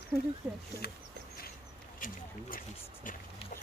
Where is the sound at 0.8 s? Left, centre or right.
Left.